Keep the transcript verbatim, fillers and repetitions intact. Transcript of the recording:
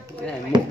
Này, một.